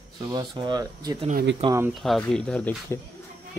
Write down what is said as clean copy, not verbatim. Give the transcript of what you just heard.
सुबह सुबह जितना भी काम था अभी इधर देखिए।